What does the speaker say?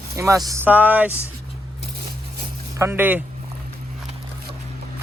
એમાં સાઈઝ ઠંડી.